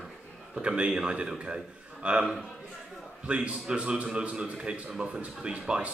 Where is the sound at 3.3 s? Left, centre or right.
Right.